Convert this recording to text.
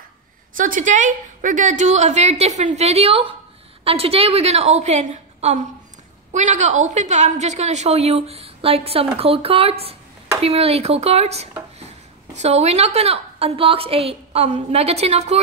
So today we're gonna do a very different video, and today we're gonna open, we're not gonna open, but I'm just gonna show you like some code cards, Premier League code cards. So we're not gonna unbox a Megatin, of course.